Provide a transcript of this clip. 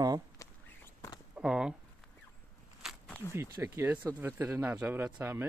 O, Wiczek jest, od weterynarza wracamy.